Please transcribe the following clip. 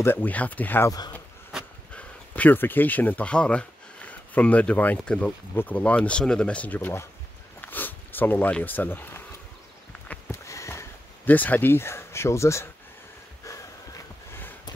That we have to have purification and tahara from the divine, the Book of Allah and the Sunnah of the Messenger of Allah, sallallahu alaihi wasallam. This hadith shows us.